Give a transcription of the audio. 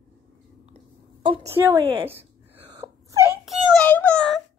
Oh, serious. Thank you, Ava.